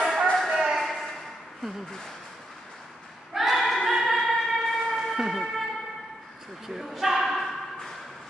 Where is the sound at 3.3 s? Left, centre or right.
Centre.